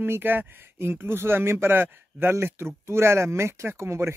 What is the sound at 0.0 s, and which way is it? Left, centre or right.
Speech, right.